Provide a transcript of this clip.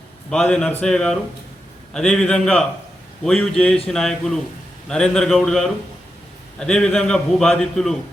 బాదే నర్సయ్య గారు, అదేవిధంగా ఓయూజేఏసీ నాయకులు నరేందర్ గౌడ్ గారు, అదేవిధంగా భూబాధితులు.